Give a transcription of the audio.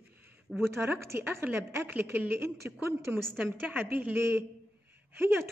وتركتي أغلب أكلك اللي أنت كنت مستمتعة به ليه؟ هي.